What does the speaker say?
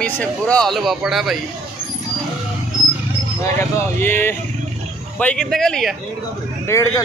से बुरा हाल हुआ पड़ा है भाई। मैं कहता हूँ ये भाई कितने का लिया? 1.5 का।